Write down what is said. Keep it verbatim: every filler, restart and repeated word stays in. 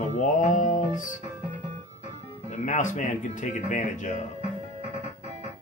The walls the Mouseman can take advantage of.